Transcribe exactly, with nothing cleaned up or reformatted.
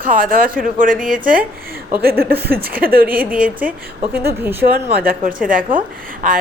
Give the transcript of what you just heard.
খাওয়া দাওয়া শুরু করে দিয়েছে, ওকে দুটো ফুচকা ধরিয়ে দিয়েছে, ও কিন্তু ভীষণ মজা করছে দেখো। আর।